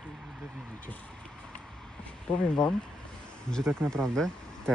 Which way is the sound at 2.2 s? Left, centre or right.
Centre.